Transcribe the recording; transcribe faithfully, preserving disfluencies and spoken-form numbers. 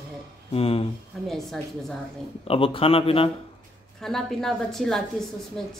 है। हम्म। हम ऐसा गुजार रहे हैं। अब खाना पीना? खाना पीना बच्ची लाती है उसमें।